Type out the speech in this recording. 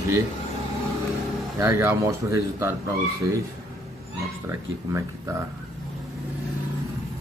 Já já eu mostro o resultado para vocês. Vou mostrar aqui como é que tá.